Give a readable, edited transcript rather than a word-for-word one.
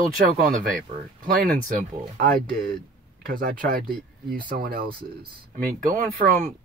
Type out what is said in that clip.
You'll choke on the vapor, plain and simple. I did, because I tried to use someone else's. I mean, going from